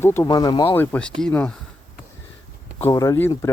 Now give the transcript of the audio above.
Тут у мене малий постійно ковролін.